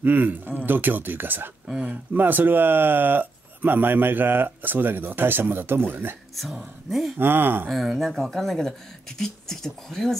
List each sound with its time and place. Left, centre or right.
0.0 s speech: right
1.7 s speech: centre
2.1 s speech: right
6.9 s speech: centre
7.2 s speech: right
7.7 s speech: centre